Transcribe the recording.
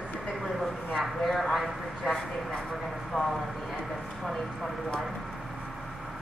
Specifically looking at where I'm projecting that we're gonna fall at the end of 2021.